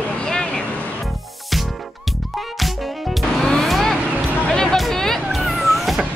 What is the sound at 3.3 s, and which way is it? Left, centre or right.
Music, centre.